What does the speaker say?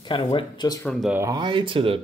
Kind of went just from the high to the